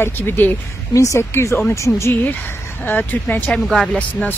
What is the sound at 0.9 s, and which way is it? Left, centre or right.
Speech, left.